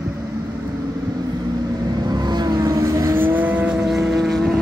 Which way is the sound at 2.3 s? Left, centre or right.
Right.